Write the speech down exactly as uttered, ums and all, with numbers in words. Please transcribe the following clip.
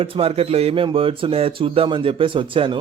Birds market లో ఏమేం birds ఉన్నాయో చూద్దామని చెప్పేసి వచ్చాను.